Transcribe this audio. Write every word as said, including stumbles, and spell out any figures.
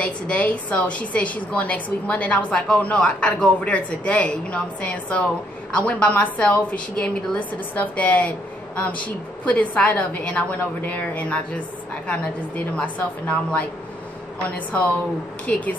Today. So she said she's going next week Monday, and I was like, oh no, I gotta go over there today, you know what I'm saying? So I went by myself, and she gave me the list of the stuff that um, she put inside of it, and I went over there and I just, I kind of just did it myself, and now I'm like on this whole kick. It's